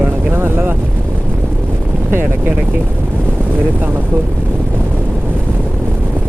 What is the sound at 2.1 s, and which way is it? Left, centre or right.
Vehicle, right.